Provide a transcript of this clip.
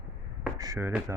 Şöyle.